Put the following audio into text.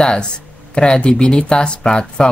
Kredibilitas platform.